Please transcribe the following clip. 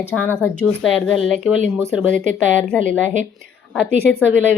छान असा ज्यूस तयार झालेला आहे किंवा लिंबू सरबत ते तयार झालेलं आहे. अतिशय चवीला.